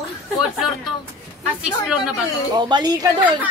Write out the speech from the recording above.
Fourth floor to. Ah, sixth floor na ba to? Oh, mali ka dun.